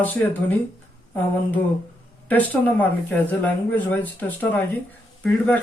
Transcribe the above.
ಭಾಷೆಯ ಧ್ವನಿ ಒಂದು ಟೆಸ್ಟ್ ಅನ್ನು ಮಾಡಲಿಕ್ಕೆ as a language voice tester ಆಗಿ ಫೀಡ್ಬ್ಯಾಕ್.